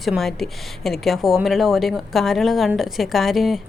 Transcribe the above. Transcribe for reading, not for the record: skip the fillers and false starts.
മാറ്റി. എനിക്ക് ആ ഫോമിലുള്ള ഓരോ കാര്യങ്ങൾ കണ്ട് കാര്യം.